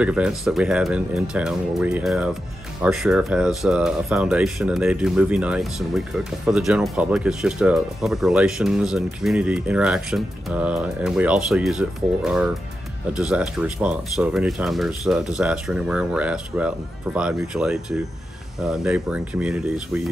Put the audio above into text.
Big events that we have in town where we have, our sheriff has a foundation and they do movie nights and we cook for the general public. It's just a public relations and community interaction, and we also use it for our disaster response. So if anytime there's a disaster anywhere and we're asked to go out and provide mutual aid to neighboring communities, we